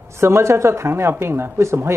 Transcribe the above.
什么叫做糖尿病呢？为什么会